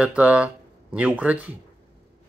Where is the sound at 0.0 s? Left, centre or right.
Right.